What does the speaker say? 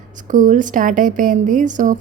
School start అయిపోయింది. So